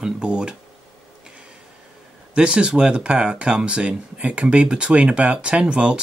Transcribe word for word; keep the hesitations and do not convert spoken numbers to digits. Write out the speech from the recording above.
Board. This is where the power comes in. It can be between about ten volts.